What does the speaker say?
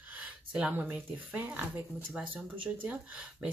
Se la mwen mete fen avèk motivasyon pou jodi a.